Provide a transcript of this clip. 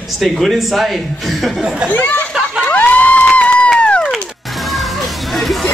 Stay good inside. Yeah!